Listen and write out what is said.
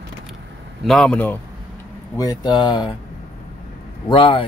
Nominal with rye.